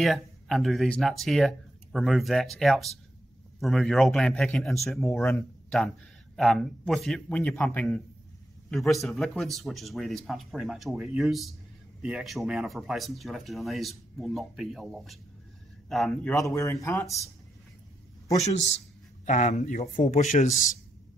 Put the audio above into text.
Here, undo these nuts here, remove that out, remove your old gland packing, insert more in, done. When you're pumping lubricative liquids, which is where these pumps pretty much all get used, the actual amount of replacements you'll have to do on these will not be a lot. Your other wearing parts, bushes, you've got 4 bushes.